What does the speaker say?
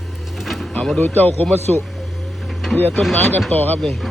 เอามาดูเจ้าโคมัตสุ เคลียร์ต้นไม้กันต่อครับนี่